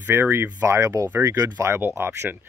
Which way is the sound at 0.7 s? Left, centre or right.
Right.